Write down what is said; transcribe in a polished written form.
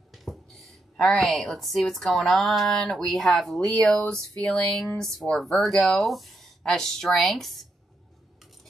All right, let's see what's going on. We have Leo's feelings for Virgo as strength.